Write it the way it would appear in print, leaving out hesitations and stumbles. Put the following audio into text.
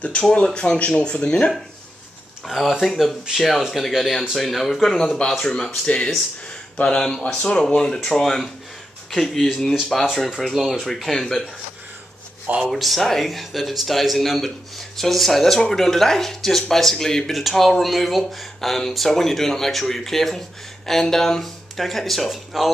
The toilet functional for the minute. I think the shower's going to go down soon now. We've got another bathroom upstairs, but I sort of wanted to try and keep using this bathroom for as long as we can, but I would say that its days are numbered. So as I say, that's what we're doing today. Just basically a bit of tile removal. So when you're doing it, make sure you're careful and don't cut yourself.